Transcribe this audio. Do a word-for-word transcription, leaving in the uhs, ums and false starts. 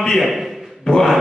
Bwana.